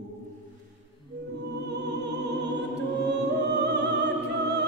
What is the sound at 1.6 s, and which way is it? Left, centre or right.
Music, right.